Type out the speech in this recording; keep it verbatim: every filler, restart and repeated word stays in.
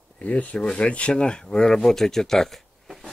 Если вы женщина, вы работаете так.